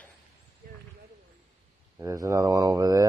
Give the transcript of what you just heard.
There's another one over there.